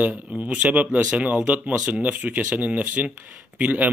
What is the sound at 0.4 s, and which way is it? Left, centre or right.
Speech, right.